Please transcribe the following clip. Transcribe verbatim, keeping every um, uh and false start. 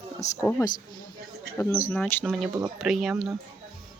З когось. Однозначно, мені було б приємно.